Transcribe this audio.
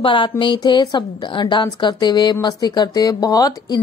बारात में ही थे, सब डांस करते हुए मस्ती करते हुए बहुत।